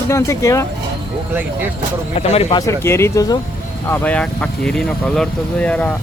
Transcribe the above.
છે કેળા. ભૂખ લાગી, ટેસ્ટ કરું. આ તમારી પાછળ કેરી તો જો. આ ભાઈ, આ કેરીનો કલર તો જો યાર. આ.